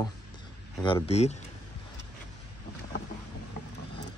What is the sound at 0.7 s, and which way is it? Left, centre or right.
Speech, centre.